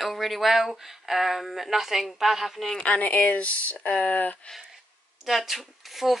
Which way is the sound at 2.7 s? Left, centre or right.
Left.